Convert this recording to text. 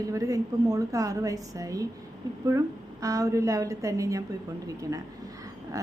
Delivery കഴിഞ്ഞപ്പോൾ മോൾക്ക് 6 വയസ്സായി. ഇപ്പോഴും ആ ഒരു ലെവലിൽ തന്നെ ഞാൻ പോയിക്കൊണ്ടിരിക്കണേ.